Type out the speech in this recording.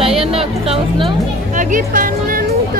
Ayan na, sounds no? Agi panan.